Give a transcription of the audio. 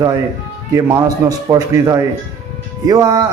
થાય કે માણસનો સ્પર્શ નહીં થાય એવા.